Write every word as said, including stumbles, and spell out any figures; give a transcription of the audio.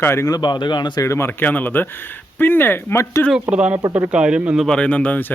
കാര്യങ്ങൾ ബാധകമാണ് സൈഡ് മറയ്ക്കുക എന്നുള്ളത്. പിന്നെ മറ്റൊരു പ്രധാനപ്പെട്ട ഒരു കാര്യം എന്ന് പറയുന്നത് എന്താണെന്ന് വെച്ചാൽ.